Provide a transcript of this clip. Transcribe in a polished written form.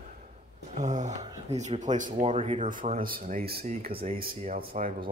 Needs to replace the water heater, furnace, and AC because the AC outside was